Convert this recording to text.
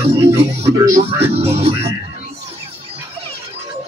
Known for their strength, Bumblebee.